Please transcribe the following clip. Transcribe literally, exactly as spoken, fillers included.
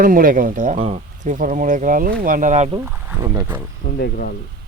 మూడు ఎకరాలు ఉంటుందా? ఆ, త్రీ ఫోర్ మూడు ఎకరాలు, వండర్ ఆటు రెండు ఎకరాలు. రెండు ఎకరాలు.